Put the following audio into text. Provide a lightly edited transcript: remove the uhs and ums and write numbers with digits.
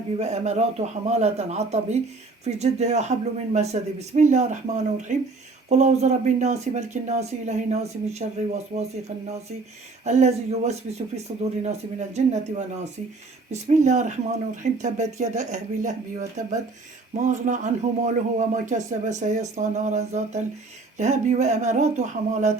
Ve emeratu hamaleten atabi fi ciddiha hablu min mesedi. Bismillahirrahmanirrahim. Kul euzu rabbin nasi melikin nasi ilahin nasi min şerri vasvasi khannasi ellezî yuvesvisu fi sudurin nasi minel cinneti ve nasi. Bismillahirrahmanirrahim. Tebbet yede ebi lehbi ve tebbet ma agna anhu maluhu ve ma kesebe seyesla naren zatel lehebi ve emeratu hamalet.